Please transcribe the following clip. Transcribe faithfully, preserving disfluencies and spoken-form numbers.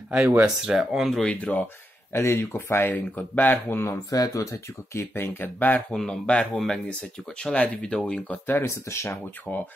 i o es-re, Androidra, elérjük a fájljainkat bárhonnan, feltölthetjük a képeinket bárhonnan, bárhol megnézhetjük a családi videóinkat. Természetesen, hogyha